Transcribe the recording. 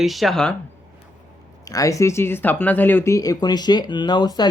Shah. ICCची स्थापना झाली होती 1909 साली.